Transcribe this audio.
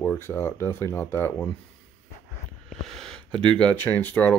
Works out. Definitely not that one. I do got to change throttle